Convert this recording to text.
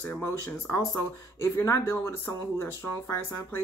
their emotions. Also, if you're not dealing with someone who has strong fire sign